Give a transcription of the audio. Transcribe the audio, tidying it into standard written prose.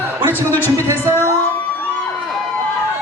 우리 친구들 준비됐어요?